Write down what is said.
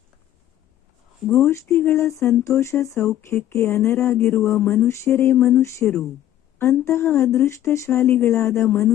ಗೋಷ್ಠಿಗಳ ಸಂತೋಷ ಸೌಖ್ಯಕ್ಕೆ ಅನರ್ಹರಾಗಿರುವ ಮನುಷ್ಯರೇ ಮನುಷ್ಯರು. ಅಂತಹ ಅದೃಷ್ಟಶಾಲಿಗಳಾದ.